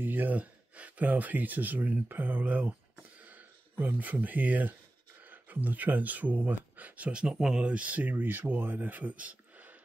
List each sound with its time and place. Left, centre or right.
0.0 s speech: right
7.1 s speech: right
7.6 s speech: right